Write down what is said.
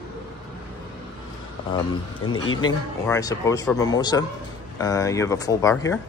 In the evening, or I suppose for mimosa, you have a full bar here.